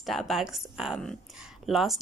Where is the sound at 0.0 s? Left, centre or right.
Centre.